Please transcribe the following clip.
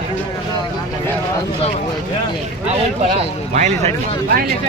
Wyllie સાઈડમાં.